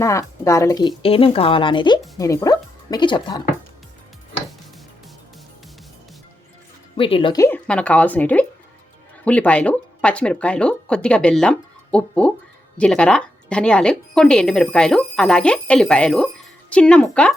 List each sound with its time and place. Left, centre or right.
0.0 s speech: centre
6.9 s speech: left; by 17.3 s centre